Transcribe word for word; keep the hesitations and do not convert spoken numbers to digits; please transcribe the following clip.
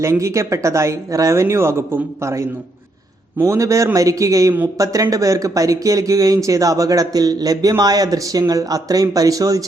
ലംഘിക്കപ്പെട്ടതായി revenue വകുപ്പും പറയുന്നു. മൂന്ന് പേർ മരിക്കുകയും മുപ്പത്തിരണ്ട് പേർക്ക് പരിക്കേൽക്കുകയും ചെയ്ത അപകടത്തിൽ ലഭ്യമായ ദൃശ്യങ്ങൾ അത്രയും പരിശോധിച്ച.